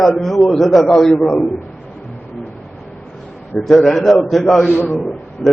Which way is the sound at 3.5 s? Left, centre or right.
Centre.